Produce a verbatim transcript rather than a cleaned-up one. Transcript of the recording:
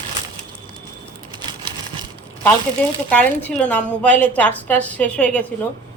কালকে যেহেতু কারেন্ট ছিল না, মোবাইলে চার্জটা শেষ হয়ে গেছিলো।